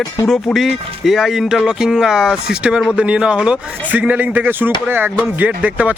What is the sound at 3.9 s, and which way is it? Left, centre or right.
Speech, right.